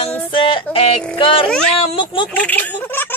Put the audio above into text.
Seekor nyamuk, muk, muk, muk, muk.